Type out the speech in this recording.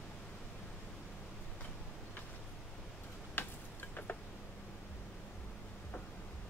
(no speech)